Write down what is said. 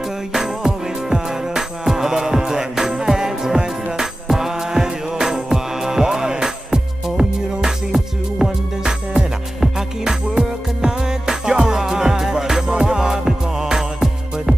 Girl, you always start to cry. Nobody crying, nobody I ask myself, why, oh why? Why? Oh, you don't seem to understand. I keep working 9 to 5. Can't work 9 to 5. Yeah, man, yeah, man. So I'll be gone. But